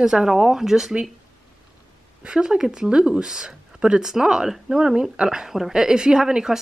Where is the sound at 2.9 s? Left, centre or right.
Right.